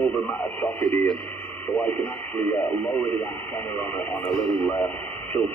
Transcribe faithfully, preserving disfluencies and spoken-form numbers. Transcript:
Over Mattersocket, Ian, so I can actually uh, lower the antenna on a, on a little uh, tilt.